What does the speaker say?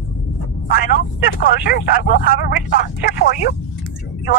Final disclosures. I will have a response here for you. You